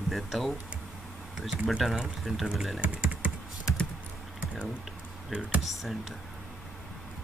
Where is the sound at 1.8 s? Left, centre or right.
Centre.